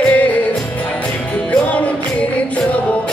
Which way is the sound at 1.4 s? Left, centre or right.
Left.